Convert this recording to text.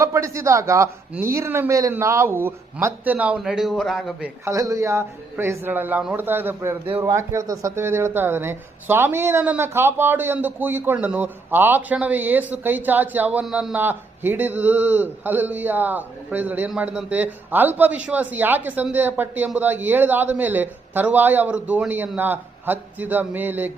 ಬಲಪಡಿಸಿದಾಗ ನೀರಿನ ಮೇಲೆ ನಾವು ಮತ್ತೆ ನಾವು ನಡೆಯುವವರಾಗಬೇಕು. Hallelujah, price. ನಾವು ನೋಡ್ತಾ ಇದ್ದ ಪ್ರೇಯರ್, ದೇವ್ರ ವಾಕ್ಯ ಹೇಳ್ತಾ, ಸತ್ಯವೇದ ಹೇಳ್ತಾ ಇದ್ದಾನೆ, "ಸ್ವಾಮಿ, ನನ್ನನ್ನು ಕಾಪಾಡು" ಎಂದು ಕೂಗಿಕೊಂಡನು. ಆ ಕ್ಷಣವೇ ಯೇಸು ಕೈ ಚಾಚಿ ಅವನನ್ನ ಹಿಡಿದು, ಹಲ್ಲೆಲೂಯಾ, ಪ್ರೈಸ್. ಏನು ಮಾಡಿದಂತೆ? "ಅಲ್ಪ ವಿಶ್ವಾಸಿ, ಯಾಕೆ ಸಂದೇಹ ಪಟ್ಟೆ?" ಎಂಬುದಾಗಿ ಹೇಳಿದಾದ ಮೇಲೆ ತರುವಾಯ ಅವರು ದೋಣಿಯನ್ನ ಹತ್ತಿದ ಮೇಲೆ.